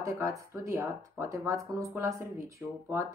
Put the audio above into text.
Poate că ați studiat, poate v-ați cunoscut la serviciu, poate